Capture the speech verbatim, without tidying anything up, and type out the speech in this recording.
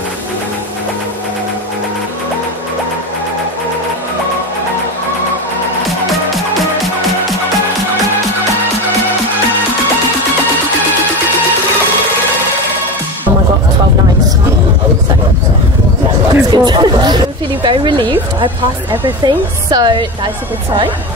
Oh my god, twelve nines. So, that's good. I'm feeling very relieved. I passed everything, so that's a good sign.